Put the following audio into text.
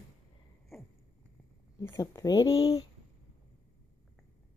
You're so pretty.